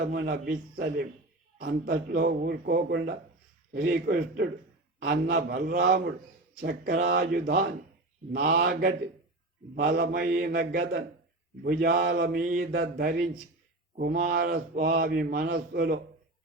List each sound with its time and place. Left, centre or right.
0.0 s speech: right
12.4 s mantra: right
13.9 s speech: right